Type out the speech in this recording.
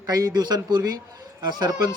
काही दिवसांपूर्वी सरपंच.